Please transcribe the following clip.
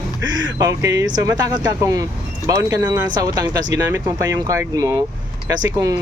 Okay, so matakot ka kung baon ka na nga sa utang tapos ginamit mo pa yung card mo. Kasi kung